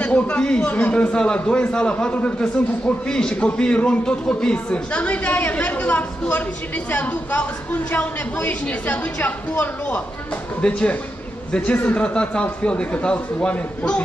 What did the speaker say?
Copii intră în sala 2, în sala 4, pentru că sunt cu copii și copiii romi, tot copiii sunt. Dar noi de aia merg la cort și le se aduc, spun ce au nevoie și le se aduce acolo. De ce? De ce sunt tratați altfel decât alți oameni cu copii? Nu.